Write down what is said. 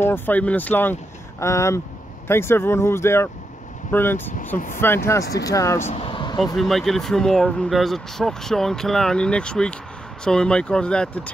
4 or 5 minutes long. Thanks to everyone who was there. Brilliant. Some fantastic cars. Hopefully we might get a few more of them. There's a truck show in Killarney next week, so we might go to that. The